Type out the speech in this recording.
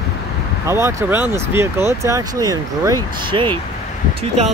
I walked around this vehicle. It's actually in great shape.